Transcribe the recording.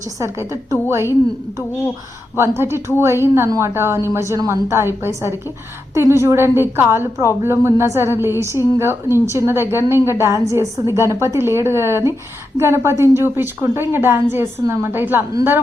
వచ్చేసరికి అయితే 2 అయింది, 1:32 అయింది అనమాట. నిమజ్జనం అంతా అయిపోయేసరికి. తిను చూడండి, కాలు ప్రాబ్లం ఉన్నా సరే లేచి ఇంకా నించున్న దగ్గరనే ఇంకా డ్యాన్స్ చేస్తుంది. గణపతి లేడు కానీ గణపతిని చూపించుకుంటూ ఇంకా డ్యాన్స్ చేస్తుంది అనమాట. ఇట్లా అందరం.